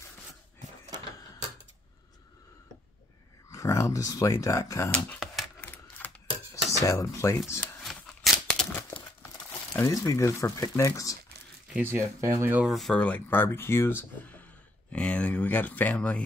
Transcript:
CrownDisplay.com salad plates. I mean, these would be good for picnics in case you have family over for like barbecues. And we got a family.